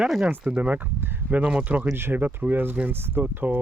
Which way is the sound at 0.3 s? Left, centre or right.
Centre.